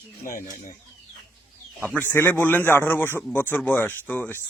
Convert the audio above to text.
নাই নাই নাই। আপনার ছেলে বললেন যে 18 বছর বয়স, তো।